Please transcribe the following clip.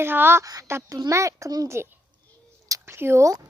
그래서 나쁜 말 금지. 욕.